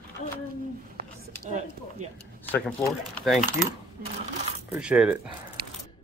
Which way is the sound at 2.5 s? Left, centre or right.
Centre.